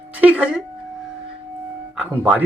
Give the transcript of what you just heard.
ঠিক আছে, এখন বাড়ি।